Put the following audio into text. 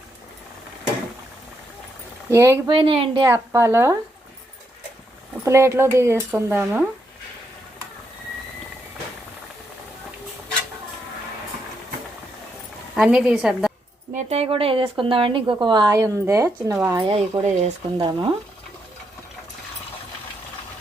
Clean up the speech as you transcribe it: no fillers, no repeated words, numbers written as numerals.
ఏగిపోయినాయండి అప్పాలు. ప్లేట్లో తీసేసుకుందాము. అన్నీ తీసేద్దాం. మిగతాయి కూడా వేసేసుకుందామండి. ఇంకొక వాయి ఉంది, చిన్న వాయ, అవి కూడా వేసుకుందాము.